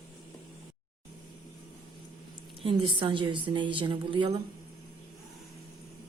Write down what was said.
Hindistan cevizini iyicene bulayalım.